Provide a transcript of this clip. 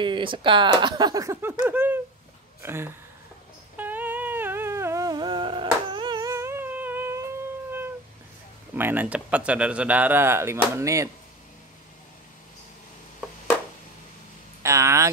Sekak. Mainan cepat saudara-saudara, 5 menit. Ah,